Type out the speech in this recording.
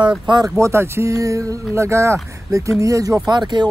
Park बहुत अच्छी लगाया, लेकिन ये जो पार्क है।